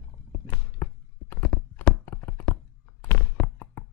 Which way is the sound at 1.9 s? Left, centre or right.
Centre.